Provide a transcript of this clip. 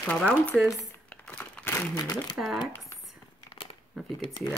12 ounces. And here are the facts. I don't know if you could see that.